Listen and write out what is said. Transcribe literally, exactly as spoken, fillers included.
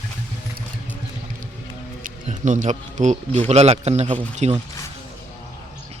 นู่นครับผู้อยู่คนละหลักกันนะครับผมที่นู่น